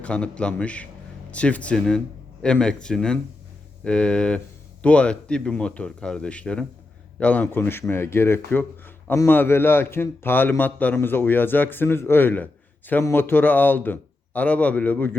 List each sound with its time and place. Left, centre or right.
0.0 s a man's voice: centre
7.4 s a man's voice: left